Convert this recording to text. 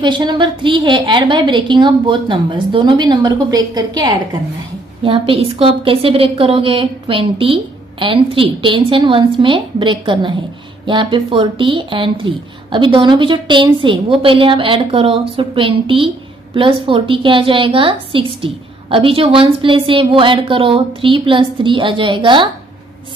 Question number 3 है add by breaking up both numbers. दोनों भी नंबर को ब्रेक करके ऐड करना है। यहाँ पे इसको आप कैसे ब्रेक करोगे, 20 and 3, tens and ones में ब्रेक करना है। यहाँ पे 40 एंड 3। अभी दोनों भी जो टेंस है वो पहले आप ऐड करो। सो 20 प्लस 40 क्या आ जाएगा, 60। अभी जो वंस प्लेस है वो ऐड करो, 3 प्लस 3 आ जाएगा।